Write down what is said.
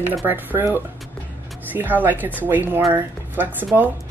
In the breadfruit, see how like it's way more flexible?